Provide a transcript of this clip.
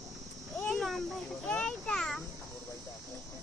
এইটা।